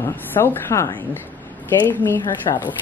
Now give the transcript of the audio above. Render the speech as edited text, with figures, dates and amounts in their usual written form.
So kind, gave me her travel.